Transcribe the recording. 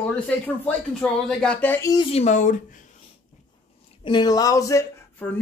This Atwin flight controller, they got that easy mode, and it allows it for